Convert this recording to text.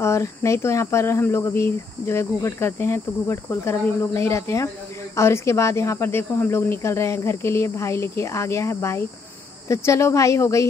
और नहीं तो यहाँ पर हम लोग अभी जो है घूंघट करते हैं, तो घूंघट खोलकर अभी हम लोग नहीं रहते हैं। और इसके बाद यहाँ पर देखो हम लोग निकल रहे हैं घर के लिए, भाई लेके आ गया है बाइक। तो चलो भाई हो गई।